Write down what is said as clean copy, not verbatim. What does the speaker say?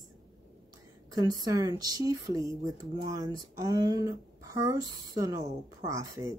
Concerned chiefly with one's own personal profit.